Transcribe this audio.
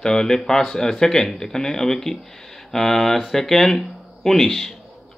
তাহলে first second এখানে হবে কি সেকেন্ড 19।